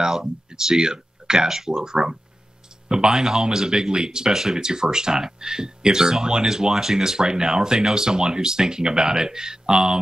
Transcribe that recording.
Out and see a cash flow from. But buying a home is a big leap, especially if it's your first time. If someone is watching this right now, or if they know someone who's thinking about it,